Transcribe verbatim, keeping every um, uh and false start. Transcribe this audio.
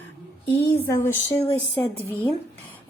І залишилося дві.